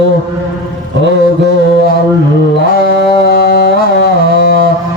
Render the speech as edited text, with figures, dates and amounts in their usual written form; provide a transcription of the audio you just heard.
ও গো আল্লাহ।